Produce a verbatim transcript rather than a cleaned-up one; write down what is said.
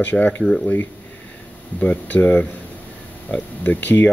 Accurately, but uh, uh, the key